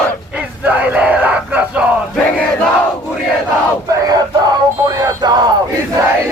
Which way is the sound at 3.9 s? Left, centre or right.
Right.